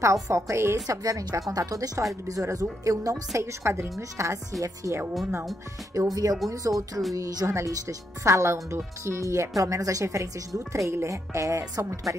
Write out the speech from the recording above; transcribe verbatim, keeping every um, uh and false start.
Foco é esse, obviamente, vai contar toda a história do Besouro Azul. Eu não sei os quadrinhos, tá? Se é fiel ou não. Eu vi alguns outros jornalistas falando que, pelo menos as referências do trailer, é, são muito parecidas.